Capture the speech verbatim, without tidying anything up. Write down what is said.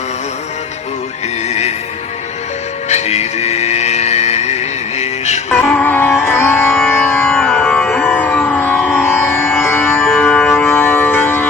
হে ফিরে এসো।